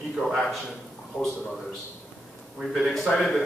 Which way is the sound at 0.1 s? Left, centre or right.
Centre.